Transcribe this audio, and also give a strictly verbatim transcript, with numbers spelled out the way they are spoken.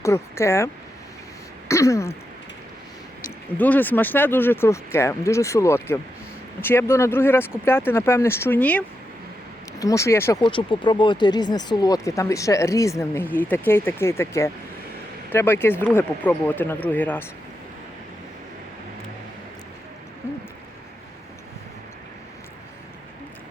Крихке. Дуже смачне, дуже крихке, дуже солодке. Чи я буду на другий раз купляти, напевне, що ні. Тому що я ще хочу попробувати різне солодке. Там ще різне в них є. І таке, і таке, і таке. Треба якесь друге попробувати на другий раз.